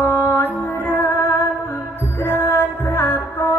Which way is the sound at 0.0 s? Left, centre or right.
Left.